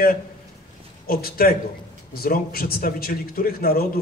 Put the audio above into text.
Od tego, z rąk przedstawicieli których narodów.